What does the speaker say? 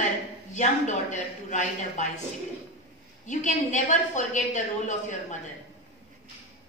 Her young daughter to ride a bicycle. You can never forget the role of your mother.